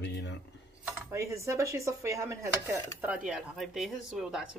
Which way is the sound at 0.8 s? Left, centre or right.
Centre.